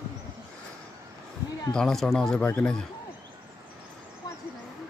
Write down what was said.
डाँडा चढ्न अझै बाँकी नै छ।